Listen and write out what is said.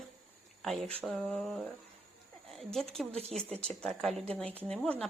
А якщо дітки будуть їсти, чи така людина, якій не можна.